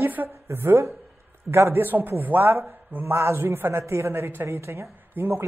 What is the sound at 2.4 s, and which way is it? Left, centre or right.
Speech, right.